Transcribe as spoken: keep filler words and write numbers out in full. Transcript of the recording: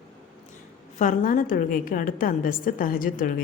ஃபர்லான தொழுகைக்கு அடுத்த அந்தஸ்து தஹஜ்ஜுத் தொழுகை.